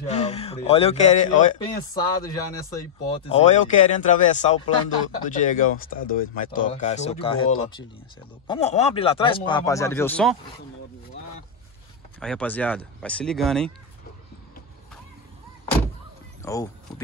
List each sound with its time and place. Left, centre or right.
0.0 s speech: centre
3.2 s speech: centre
8.5 s speech: centre
12.2 s speech: centre
16.4 s speech: centre